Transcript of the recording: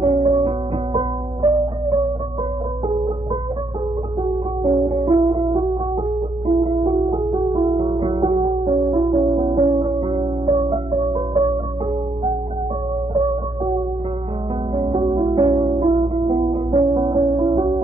(no speech)